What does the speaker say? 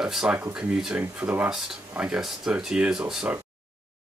Of cycle commuting for the last, I guess, 30 years or so.